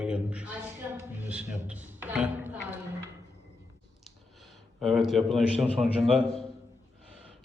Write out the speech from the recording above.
Gelmiş. Aşkım. Yenisini yaptım. Yaptım kahveni. Evet, yapılan işlem sonucunda.